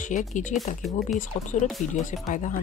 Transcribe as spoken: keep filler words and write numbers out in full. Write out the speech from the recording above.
Share कीजिए ताकि वो भी इस खूबसूरत वीडियो से फ़ायदा।